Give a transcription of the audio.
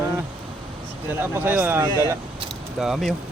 Shout out po sa'yo, gala. Dami oh.